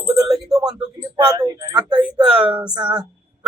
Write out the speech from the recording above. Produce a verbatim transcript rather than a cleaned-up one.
बदललं की तो म्हणतो की मी पाहतो. आता एक अं, सा-